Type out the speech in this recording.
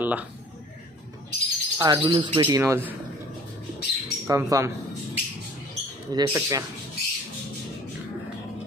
RB स्पीटिनोज confirm, देख सकते हैं।